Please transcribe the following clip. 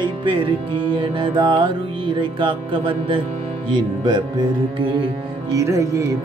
பெருக்கி எனதாருயிரை காக்க வந்த இன்ப பெருக்கே இறையே.